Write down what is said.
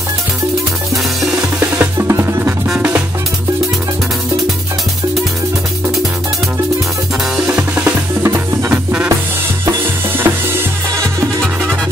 (no speech)